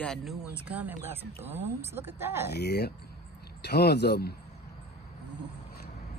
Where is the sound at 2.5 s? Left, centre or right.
Left.